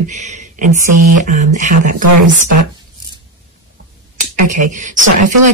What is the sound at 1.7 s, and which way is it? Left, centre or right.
Speech, right.